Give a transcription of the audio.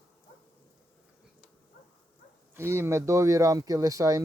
І медові рамки лишаємо.